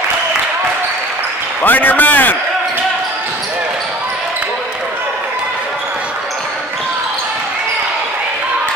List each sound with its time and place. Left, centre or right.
1.6 s a man's voice: left